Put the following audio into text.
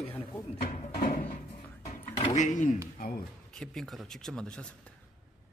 하나 꼽으면 돼. 요게 in, out. 캠핑카도 직접 만드셨습니다.